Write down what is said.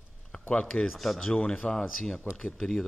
A qualche stagione fa, sì, a qualche periodo.